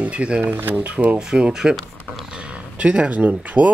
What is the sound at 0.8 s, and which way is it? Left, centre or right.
Speech, right.